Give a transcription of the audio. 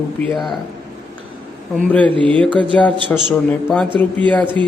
રૂપિયા. અમરેલી 1605 રૂપિયાથી.